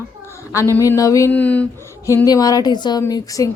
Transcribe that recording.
आणि मी नवीन हिंदी मराठीचं मिक्सिंग.